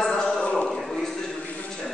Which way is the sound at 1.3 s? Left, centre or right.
Left.